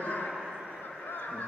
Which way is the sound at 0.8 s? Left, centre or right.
Left.